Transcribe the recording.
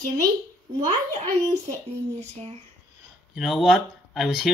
Jimmy, why are you sitting in your chair? You know what? I was here.